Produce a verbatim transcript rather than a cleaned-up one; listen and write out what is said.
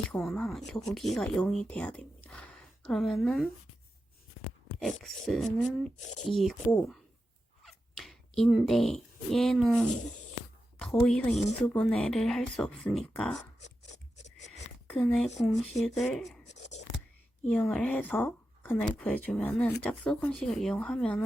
이거나 여기가 영이 돼야 됩니다. 그러면은 x는 이고 인데 얘는 더 이상 인수분해를 할 수 없으니까 근의 공식을 이용을 해서 근을 구해주면은, 짝수 공식을 이용하면은.